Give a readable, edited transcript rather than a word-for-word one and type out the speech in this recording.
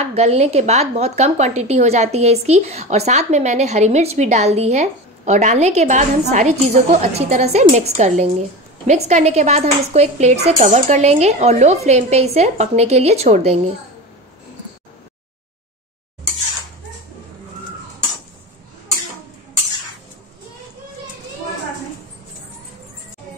गलने के बाद बहुत कम क्वांटिटी हो जाती है इसकी। और साथ में मैंने हरी मिर्च भी डाल दी है। और डालने के बाद हम सारी चीज़ों को अच्छी तरह से मिक्स कर लेंगे। मिक्स करने के बाद हम इसको एक प्लेट से कवर कर लेंगे और लो फ्लेम पे इसे पकने के लिए छोड़ देंगे।